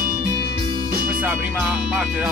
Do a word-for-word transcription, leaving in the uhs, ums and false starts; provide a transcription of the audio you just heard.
Questa è la prima parte della